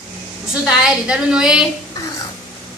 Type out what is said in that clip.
بصوت عالي، ده لونه إيه؟ أخضر.